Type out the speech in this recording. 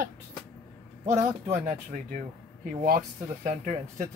What else do I naturally do? He walks to the center and sits.